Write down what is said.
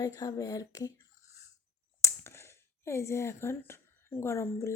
খাবে আর কি। এই যে এখন গরম।